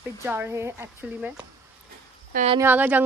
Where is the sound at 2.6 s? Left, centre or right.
Centre.